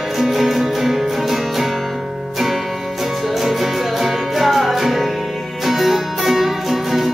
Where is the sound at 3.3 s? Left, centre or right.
Centre.